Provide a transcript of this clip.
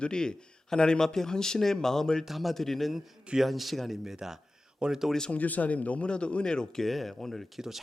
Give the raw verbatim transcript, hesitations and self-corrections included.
들이 하나님 앞에 헌신의 마음을 담아드리는 귀한 시간입니다. 오늘 또 우리 송 집사님 너무나도 은혜롭게 오늘 기도.